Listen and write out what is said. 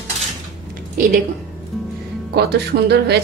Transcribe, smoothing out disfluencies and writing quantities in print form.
এই দেখুন কত সুন্দর হয়েছে।